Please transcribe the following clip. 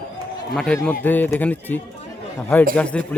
মাঠের মধ্যে দেখে নিচ্ছি হোয়াইট জার্সির।